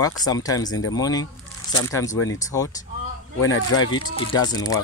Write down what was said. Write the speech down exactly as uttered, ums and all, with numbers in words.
Work sometimes in the morning, sometimes when it's hot. When I drive it, it doesn't work.